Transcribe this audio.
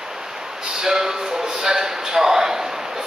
So, for the second time, the